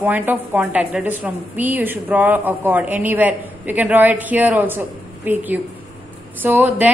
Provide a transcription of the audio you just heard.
Point of contact, that is from P you should draw a chord anywhere. You can draw it here also, PQ. So then